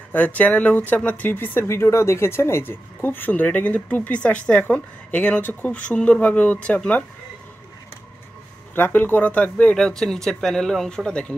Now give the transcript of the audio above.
চ্যানেলে হচ্ছে আপনার থ্রি পিসের ভিডিওটাও দেখেছেন। এই যে খুব সুন্দর, এটা কিন্তু টু পিস আসছে এখন। এখানে হচ্ছে খুব সুন্দরভাবে হচ্ছে আপনার রাফেল করা থাকবে। এটা হচ্ছে নিচের প্যানেলের অংশটা দেখেন।